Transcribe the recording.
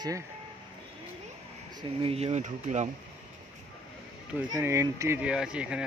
সে মিউজিয়ামে ঢুকলাম, তো এখানে এন্ট্রি দেওয়া আছে, এখানে।